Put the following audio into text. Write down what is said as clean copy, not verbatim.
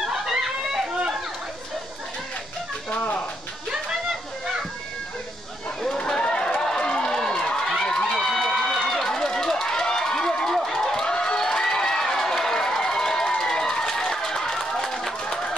됐다.